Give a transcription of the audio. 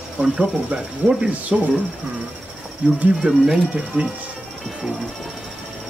On top of that, what is sold, you give them 90 days to pay you.